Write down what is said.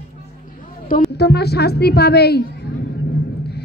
তোমরা শাস্তি পাবেই।